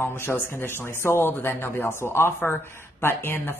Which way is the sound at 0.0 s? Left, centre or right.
Left.